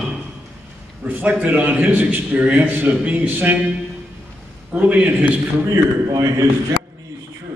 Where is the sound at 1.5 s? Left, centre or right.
Right.